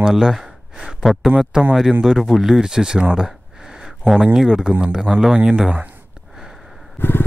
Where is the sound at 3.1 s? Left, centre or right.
Centre.